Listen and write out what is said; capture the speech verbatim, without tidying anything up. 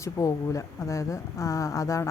പോകില്ല. അതായത് അതാണ്.